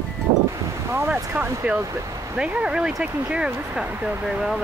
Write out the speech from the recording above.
All that's cotton fields, but they haven't really taken care of this cotton field very well.